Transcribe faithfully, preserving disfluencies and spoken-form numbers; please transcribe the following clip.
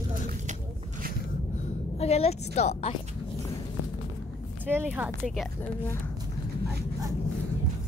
Okay, let's start. I, it's really hard to get them now. I, I,